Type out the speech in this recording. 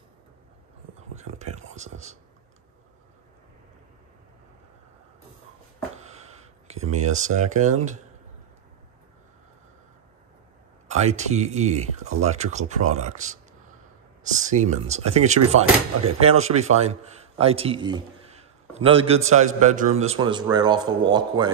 What kind of panel is this? Give me a second. ITE, Electrical Products. Siemens. I think it should be fine. Okay, panel should be fine. ITE. Another good sized bedroom. This one is right off the walkway.